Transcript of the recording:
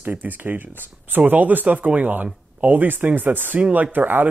Escape these cages. So with all this stuff going on, all these things that seem like they're out of